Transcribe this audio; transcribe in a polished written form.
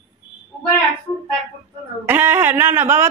হ্যাঁ হ্যাঁ, না না বাবা।